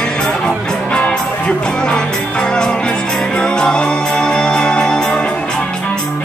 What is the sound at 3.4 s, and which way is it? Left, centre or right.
Music, centre.